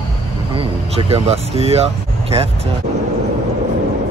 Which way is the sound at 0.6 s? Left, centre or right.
Centre.